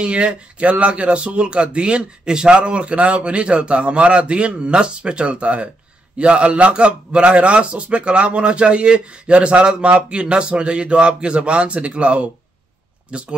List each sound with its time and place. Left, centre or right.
0.0 s a man's voice: right